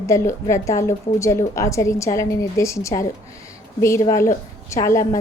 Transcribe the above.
పెద్దలు వ్రతాలు, పూజలు ఆచరించాలని నిర్దేశించారు. బీరువాలో చాలా.